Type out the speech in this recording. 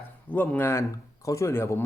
ร่วมงานเขาช่วยเหลือผม